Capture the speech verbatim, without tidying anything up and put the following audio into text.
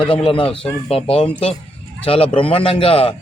అన్నదమ్ములన్న భావంతో చాలా బ్రహ్మాండంగా.